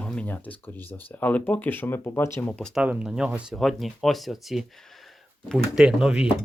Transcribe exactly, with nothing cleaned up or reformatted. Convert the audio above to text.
Міняти, скоріш за все. Але поки що ми побачимо, поставимо на нього сьогодні ось оці пульти нові.